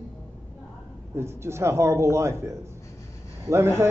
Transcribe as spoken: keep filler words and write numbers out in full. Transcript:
It's just how horrible life is. Let me tell